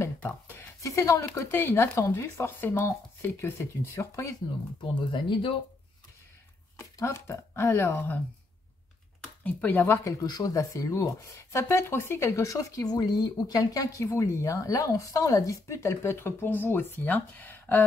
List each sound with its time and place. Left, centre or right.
0.2 s a sound: left
0.8 s speech: left
5.1 s speech: left
6.8 s speech: left
9.4 s speech: centre
10.2 s speech: left
14.1 s speech: left